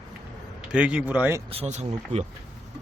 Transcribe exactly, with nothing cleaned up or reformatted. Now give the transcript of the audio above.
배기구 라인 손상 없고요.